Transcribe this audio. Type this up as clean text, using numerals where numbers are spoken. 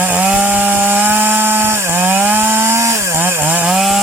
(no speech)